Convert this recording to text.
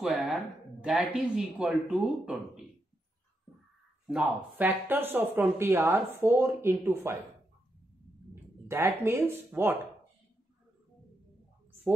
Square, that is equal to 20. Now factors of 20 are 4 into 5. That means what?